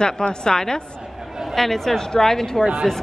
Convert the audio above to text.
Up beside us, and it starts driving towards this